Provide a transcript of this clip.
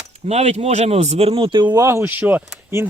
Навіть можемо звернути увагу, що